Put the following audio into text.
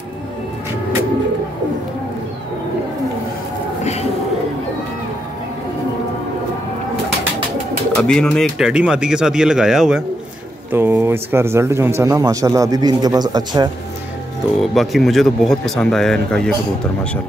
अभी इन्होंने एक टैडी मादी के साथ ये लगाया हुआ है, तो इसका रिज़ल्ट जो है ना माशाल्लाह अभी भी इनके पास अच्छा है। तो बाकी मुझे तो बहुत पसंद आया इनका ये कबूतर माशाल्लाह।